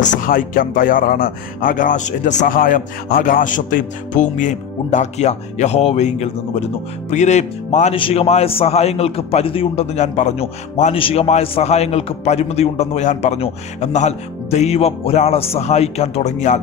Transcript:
സഹായിക്കാൻ തയ്യാറാണ്. എന്റെ സഹായം ആകാശത്തെയും ഭൂമിയെയും ഉണ്ടാക്കിയ യഹോവയിങ്കിൽ നിന്ന് വരുന്നു. പ്രിയരെ, മാനുഷികമായ സഹായങ്ങൾക്ക് പരിധിയുണ്ടെന്ന് ഞാൻ പറഞ്ഞു. മാനുഷികമായ സഹായങ്ങൾക്ക് പരിമിതിയുണ്ടെന്ന് ഞാൻ പറഞ്ഞു. എന്നാൽ ദൈവം ഒരാളെ സഹായിക്കാൻ തുടങ്ങിയാൽ